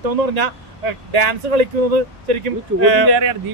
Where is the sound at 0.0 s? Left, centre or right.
Right.